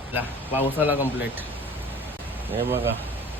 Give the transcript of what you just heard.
पावसाला कंप्लीट. हे बघा.